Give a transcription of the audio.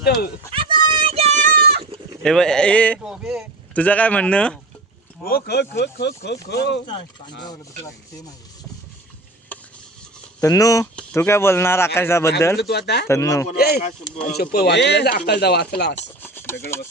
ए तुझं काय म्हणणं? हो खो खो खो खो खो. तन्नू, तू काय बोलणार आकाशाबद्दल? तू आता तन्नू. शप्पथ वाचलास, अक्कलचा वाचलास. दगड.